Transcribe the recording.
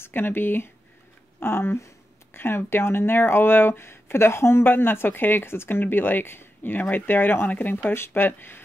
It's going to be kind of down in there, although for the home button that's okay because it's going to be like, you know, right there. I don't want it getting pushed, but